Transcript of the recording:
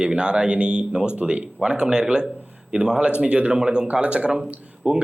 தேவி நாராயணி நமஸ்துதே. வணக்கம் நேயர்களே, இது மகாலட்சுமி ஜோதிடம் வழங்கும் காலச்சக்கரம். உங்கள்